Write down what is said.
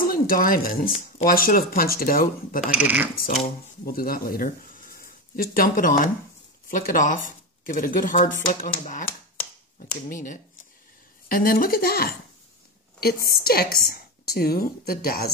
Dazzling Diamonds. Oh, I should have punched it out, but I didn't, so we'll do that later. Just dump it on, flick it off, give it a good hard flick on the back, like you mean it. And then look at that. It sticks to the Dazzling.